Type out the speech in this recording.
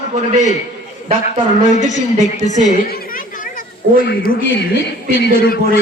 করবে। ডাক্তার লইজুসিন দেখতেছে ওই রোগীর হৃৎপিণ্ডের উপরে।